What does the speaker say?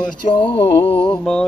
Cho.